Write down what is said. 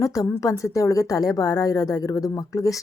ತಂಪು ಅನಿಸುತ್ತೆ ಅವಳಿಗೆ. ತಲೆ ಭಾರ ಇರೋದಾಗಿರ್ಬೋದು, ಮಕ್ಳಿಗೆ.